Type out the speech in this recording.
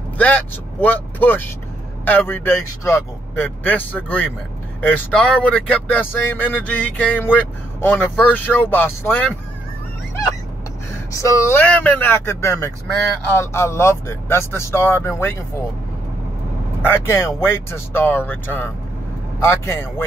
That's what pushed Everyday Struggle, the disagreement. If Star would have kept that same energy he came with on the first show by slamming Akademiks, man, I loved it. That's the Star I've been waiting for. I can't wait to Star return. I can't wait.